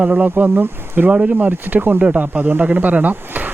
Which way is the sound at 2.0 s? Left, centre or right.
Right.